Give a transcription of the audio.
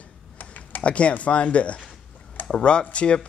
I can't find a rock chip.